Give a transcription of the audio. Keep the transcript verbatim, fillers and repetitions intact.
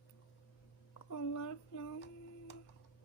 Kollar falan.